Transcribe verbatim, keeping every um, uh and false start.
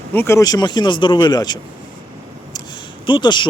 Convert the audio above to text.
Ну, коротше, махіна здоровеляча. Тут а що?